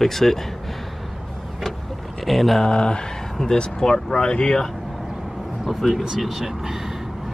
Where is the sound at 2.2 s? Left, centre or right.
Centre.